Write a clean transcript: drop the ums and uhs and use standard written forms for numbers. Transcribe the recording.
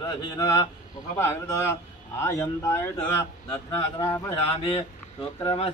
ముఖభాగృత ఆయం దాయట దధ్నాద్రాపయామి. శుక్రమ.